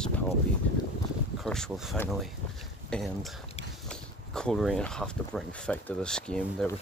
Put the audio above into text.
Penalty curse will finally end. Coleraine have to bring fight to this game. They were